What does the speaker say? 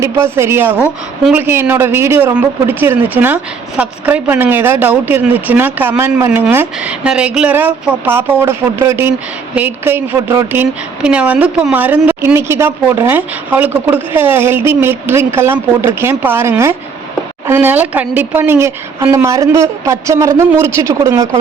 கண்டிப்பாக சரியாகும். உங்களுக்கு என்னோடய வீடியோ ரொம்ப பிடிச்சிருந்துச்சுன்னா சப்ஸ்கிரைப் பண்ணுங்கள். ஏதாவது டவுட் இருந்துச்சுன்னா கமெண்ட் பண்ணுங்கள். நான் ரெகுலராக பாப்பாவோட food routine, weight gain food routine, பின்ன வந்து இப்போ மருந்து இன்றைக்கி தான் போடுறேன். அவளுக்கு கொடுக்குற ஹெல்தி மில்க் ட்ரிங்க்கெல்லாம் போட்டிருக்கேன் பாருங்கள். அதனால் கண்டிப்பாக நீங்கள் அந்த மருந்து பச்சை மருந்து முறிச்சிட்டு கொடுங்க.